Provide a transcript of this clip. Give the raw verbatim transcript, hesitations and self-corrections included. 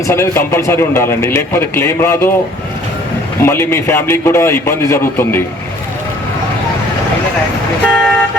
అనేది కంపల్సరీ ఉండాలండి. లేకపోతే క్లెయిమ్ రాదు, మళ్ళీ మీ ఫ్యామిలీకి కూడా ఇబ్బంది జరుగుతుంది.